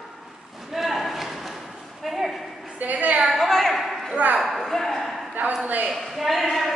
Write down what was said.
Good. Right here. Stay there. Over here. You're out. Good. That was late. Yeah, I didn't have it.